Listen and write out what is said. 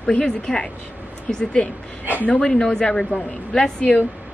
But here's the catch. Here's the thing. Nobody knows that we're going. Bless you.